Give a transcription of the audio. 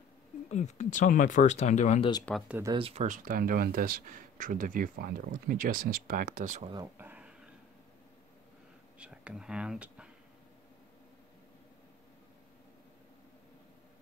It's not my first time doing this, but it is first time doing this through the viewfinder. Let me just inspect this little second hand.